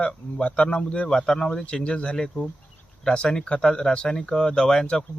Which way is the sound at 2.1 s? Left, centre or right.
Centre.